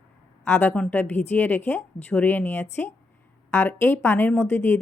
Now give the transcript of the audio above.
আধা ঘন্টা ভিজিয়ে রেখে ঝরিয়ে নিয়েছি। আর এই পানির মধ্যে দিয়ে